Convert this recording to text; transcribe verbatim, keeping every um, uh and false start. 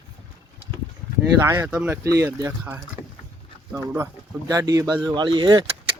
અહીંયા તમને ક્લિયર દેખાય. તો ગાડી બાજુ વાળી હે.